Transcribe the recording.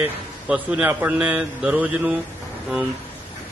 પશુને આપણને દરરોજનું.